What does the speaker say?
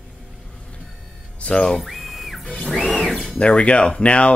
So there we go. Now